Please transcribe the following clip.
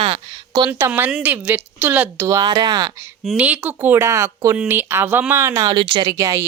కొంతమంది వ్యక్తుల ద్వారా నీకు కూడా కొన్ని అవమానాలు జరిగాయి.